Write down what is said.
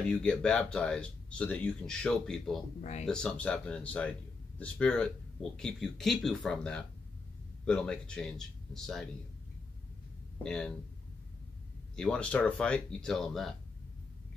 You get baptized so that you can show people that something's happening inside you. The Spirit will keep you from that, but it'll make a change inside of you. And you want to start a fight, you tell them that.